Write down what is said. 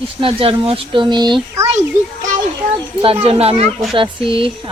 কৃষ্ণ জন্মাষ্টমী, তার জন্য আমি উপোস আছি।